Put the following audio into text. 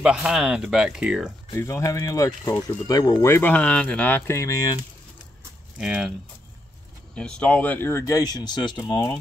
Behind back here. These don't have any electroculture, but they were way behind, and I came in and installed that irrigation system on them.